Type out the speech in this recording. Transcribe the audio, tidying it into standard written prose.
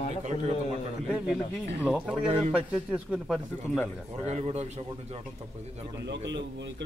Collector గారితో మాట్లాడాలి. అంటే వీళ్ళకి లోకల్గా ఏదైనా పర్చేజ్ చేసుకునే పరిస్థితి ఉండాలి కదా. కూరగాయలు కూడా విశాఖపట్నం నుంచి రావడం తప్పది, జరగడం. లోకల్ ఇక్కడ.